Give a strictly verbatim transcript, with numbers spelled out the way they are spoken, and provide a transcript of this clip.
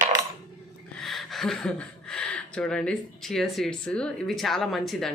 చూడండి, chia seeds ఇవి చాలా మంచిదండి.